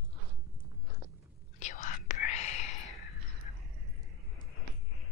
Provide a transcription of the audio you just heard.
You are brave.